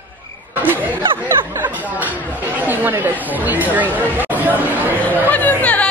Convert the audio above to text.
He wanted a sweet drink. What is that?